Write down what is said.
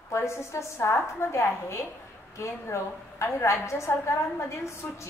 परिशिष्ट 7 मध्ये आहे केंद्र आणि राज्य सरकारांमधील सूची.